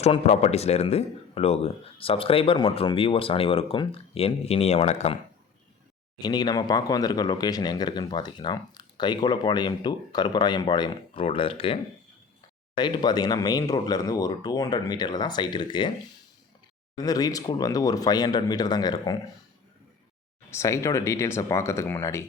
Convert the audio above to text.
Stone ப்ராப்பர்ட்டிஸ்லேருந்து Logu. Subscriber மற்றும் viewers அனைவருக்கும் என் இனிய வணக்கம். இன்றைக்கி நம்ம பார்க்க வந்திருக்க லொக்கேஷன் எங்கே இருக்குதுன்னு பார்த்தீங்கன்னா, கைகோளப்பாளையம் டு கருப்பராயம்பாளையம் ரோட்டில் இருக்குது. சைட்டு பார்த்தீங்கன்னா மெயின் ரோட்லேருந்து ஒரு 200 மீட்டரில் தான் சைட் இருக்குது. வந்து ரீட் ஸ்கூல் வந்து ஒரு 500 மீட்டர் தாங்க இருக்கும். சைட்டோட டீட்டெயில்ஸை பார்க்கறதுக்கு முன்னாடி